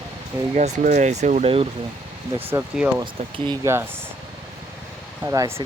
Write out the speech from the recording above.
এই গাছ লই আইছে উড়াই উঠবে। দেখছো কি অবস্থা, কি গাছ আর আইছে।